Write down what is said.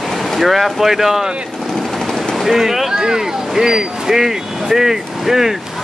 You're halfway done. Eat, eat, eat, eat, eat, eat.